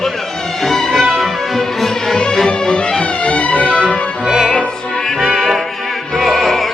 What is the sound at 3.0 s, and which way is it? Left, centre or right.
Music, left.